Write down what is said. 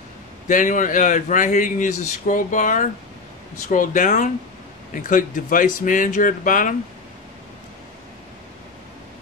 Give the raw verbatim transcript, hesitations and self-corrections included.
Then you want, uh, right here you can use the scroll bar, scroll down, and click Device Manager at the bottom.